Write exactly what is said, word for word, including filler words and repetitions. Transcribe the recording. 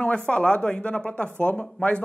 Não é falado ainda na plataforma, mas